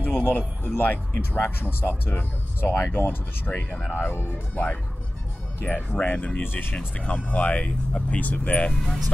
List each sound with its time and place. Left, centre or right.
0.0 s speech: left
6.4 s speech: left
7.1 s speech: left